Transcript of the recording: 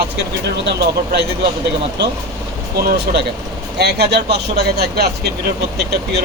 আজকের ভিডিওর মধ্যে আমরা অফার প্রাইসে দেবো আপনাদেরকে মাত্র 1500 টাকা। 1500 টাকায় থাকবে আজকের ভিডিওর প্রত্যেকটা পিওর।